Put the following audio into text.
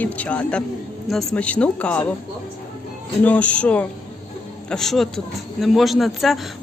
Дівчата на смачну каву. Ну а що? А що тут? Не можна це?